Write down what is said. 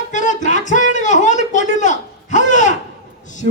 ಕರೆ ದ್ರಾಕ್ಷಾಯಣಿಗೆ ಆಹ್ವಾನ ಕೊಡಲಿಲ್ಲ. ಹೌದು.